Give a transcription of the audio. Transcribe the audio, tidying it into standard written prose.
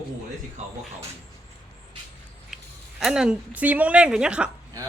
ฮู้เลยสิเข้าบ่เข้านี่ อันนั้น 4 โมงแลงก็ยังเข้า